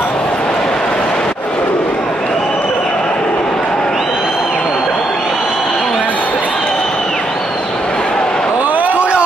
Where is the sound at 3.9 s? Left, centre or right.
Centre.